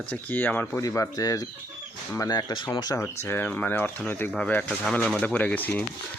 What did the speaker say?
হচ্ছে কি, আমার পরিবারে মানে একটা সমস্যা হচ্ছে, মানে অর্থনৈতিকভাবে একটা ঝামেলার মধ্যে পড়ে গেছি।